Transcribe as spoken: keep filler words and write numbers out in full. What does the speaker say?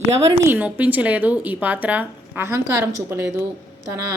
ఎవరిని నొప్పించలేదు ఈ పాత్ర, అహంకారం చూపలేదు. తన.